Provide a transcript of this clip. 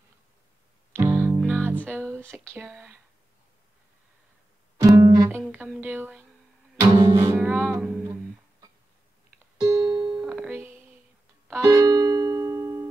I'm not so secure. Think I'm doing nothing wrong. I read the bar.